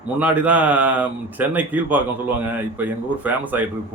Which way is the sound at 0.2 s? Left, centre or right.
Centre.